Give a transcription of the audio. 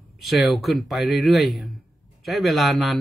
เซลล์ขึ้นไปเรื่อยๆ ใช้เวลานาน